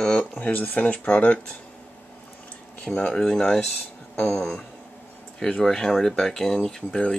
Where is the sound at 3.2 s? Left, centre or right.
Centre.